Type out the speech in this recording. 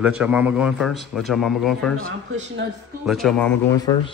Let your mama go in first. Let your mama go in first. I'm pushing her school. Let your mama go in first.